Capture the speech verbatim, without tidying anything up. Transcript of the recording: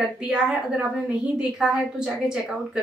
कर दिया है, अगर आपने नहीं देखा है तो जाके चेकआउट कर।